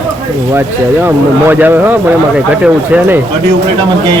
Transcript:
વાત છે, જો આમ મોજ આવે હો, પણ એમાં કઈ ઘટે એવું છે નહીં. કઢી ઉપલેટામાં ક્યાંય.